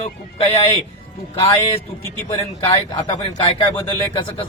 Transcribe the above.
खूप काही आहे. तू काय आहेस, तू कितीपर्यंत काय, आतापर्यंत काय काय बदललंय, कसं कसं.